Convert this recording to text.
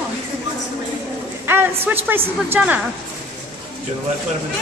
Switch places with Jenna. Jenna, let him in.